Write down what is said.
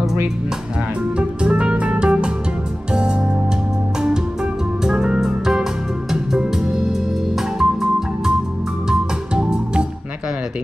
Read rồi. Nó coi là tiếng.